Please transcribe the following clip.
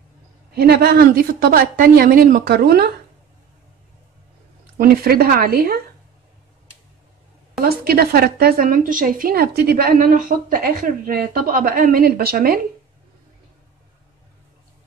هنا بقى هنضيف الطبقة التانية من المكرونة ونفردها عليها. خلاص كده فردتها زي ما أنتم شايفين. هبتدي بقى ان أنا أحط آخر طبقة بقى من البشاميل.